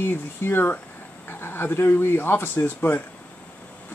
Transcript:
Here at the WWE offices, but